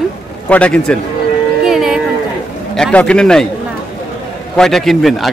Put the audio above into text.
কয়টা কিনছেন? কিনে নাই এখন তো। একটাও কিনেন নাই? না। কয়টা কিনবেন?